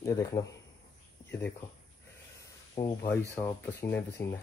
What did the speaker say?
ये देखना, ये देखो, ओ भाई साहब पसीना पसीना।